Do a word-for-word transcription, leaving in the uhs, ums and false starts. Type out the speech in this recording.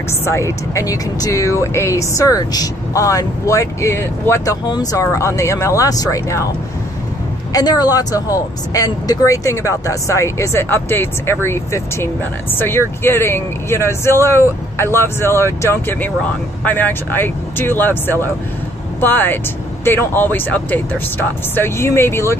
Site, and you can do a search on what is, what the homes are on the M L S right now. And there are lots of homes. And the great thing about that site is it updates every fifteen minutes. So you're getting, you know, Zillow, I love Zillow, don't get me wrong. I'm actually, I do love Zillow, but they don't always update their stuff. So you may be looking